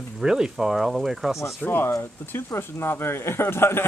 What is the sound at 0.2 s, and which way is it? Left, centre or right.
Speech, centre.